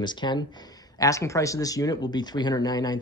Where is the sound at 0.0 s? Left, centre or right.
Centre.